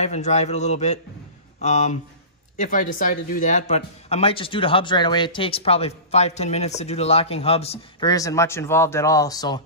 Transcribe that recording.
And drive it a little bit. If I decide to do that, but I might just do the hubs right away. It takes probably 5-10 minutes to do the locking hubs. There isn't much involved at all, so.